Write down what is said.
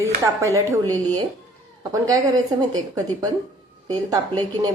तापायला ठेवलेली आहे. आपण काय करायचं माहिती आहे का, कधी पण तेल तापलंय की नाही.